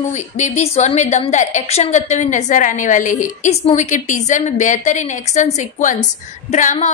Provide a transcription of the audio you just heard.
Movie baby zone में दमदार action करते हुए नजर आने वाले हैं। इस मूवी के टीजर में बेहतरीन action sequence, drama.